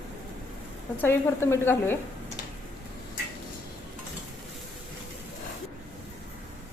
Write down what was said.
चवीपुरतं मीठ घालूया.